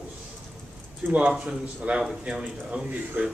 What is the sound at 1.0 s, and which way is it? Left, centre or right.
Speech, right.